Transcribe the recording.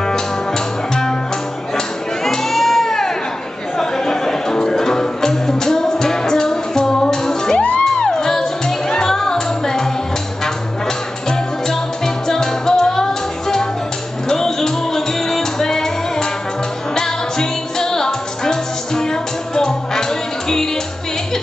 If it don't fit, don't force it, 'cause you make your mama mad. If it don't fit, don't force it, 'cause you're only getting bad. Now I change the locks, 'cause you stay out too far. When you get it figured.